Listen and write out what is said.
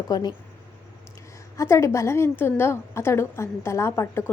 కొని. అతడి బలం ఎంతుందో అతడు అంతలా పట్టుకు.